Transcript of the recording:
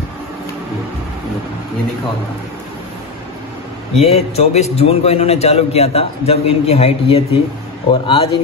ये लिखा होता है, ये 24 जून को इन्होंने चालू किया था जब इनकी हाइट ये थी, और आज।